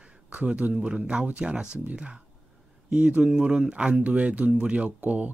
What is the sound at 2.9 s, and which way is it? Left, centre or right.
Speech, right.